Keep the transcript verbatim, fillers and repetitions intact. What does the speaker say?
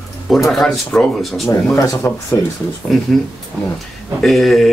Μπορεί να κάνεις πρόβες, ας πούμε. Ναι, Να κάνεις αυτά που θέλεις, τέλος πάντων. Mm-hmm. Ναι. Ε,